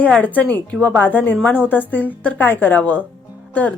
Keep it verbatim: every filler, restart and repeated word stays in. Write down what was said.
अडचणी किंवा बाधा निर्माण होत असतील तर काय करावं? तर.